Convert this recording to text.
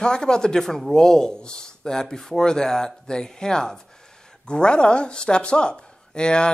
Talk about the different roles that before that they have. Greta steps up and